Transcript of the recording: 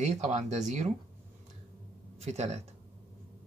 طبعا ده 0 في 3.